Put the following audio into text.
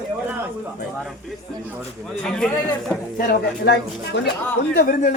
சரி, ஓகே. எல்லாம் கொஞ்சம் கொஞ்சம் விருந்து.